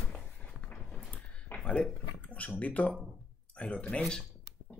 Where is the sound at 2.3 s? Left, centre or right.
Left.